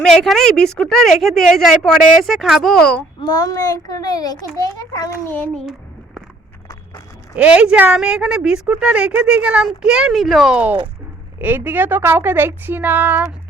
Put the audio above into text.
আমি এখানে এই বিস্কুটটা রেখে দিয়ে যাই, পরে এসে খাবো। মম এখানে রেখে দিয়ে গেছে, আমি নিয়ে নিই। এই যে আমি এখানে বিস্কুটটা রেখে দিয়ে গেলাম, কে নিল? এইদিকে তো কাউকে দেখছি না।